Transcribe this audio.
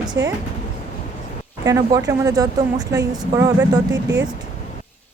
কেন বটের মধ্যে যত মশলা ইউজ করা হবে ততই টেস্ট।